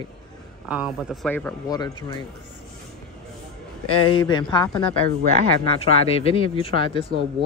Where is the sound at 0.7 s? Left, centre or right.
Centre.